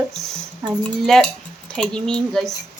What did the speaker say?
നല്ല കരിമീൻ ഗൈസ്.